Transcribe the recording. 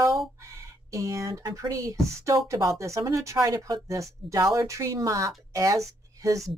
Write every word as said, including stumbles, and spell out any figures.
And I'm pretty stoked about this. I'm gonna try to put this Dollar Tree mop as his